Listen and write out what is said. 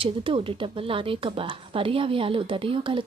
చెందుతూ ఉండటం వల్ల అనేక పర్యావయాలు, ధనయోగాలు.